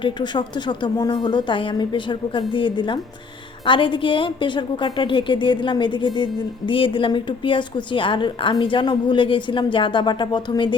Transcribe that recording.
একটু শক্ত শক্ত মনে হলো, তাই আমি প্রেশার কুকার দিয়ে দিলাম। আর এদিকে প্রেশার কুকারটা ঢেকে দিয়ে দিলাম। এদিকে দিয়ে দিলাম একটু পেঁয়াজ কুচি। আর আমি যেন ভুলে গেছিলাম যে আদা বাটা প্রথমে।